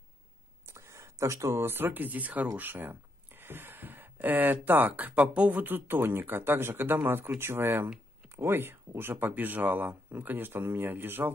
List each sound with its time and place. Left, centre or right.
0.7 s a sound: right
1.7 s speech: right
2.7 s a sound: right
5.1 s speech: right
5.5 s speech: right
9.3 s speech: right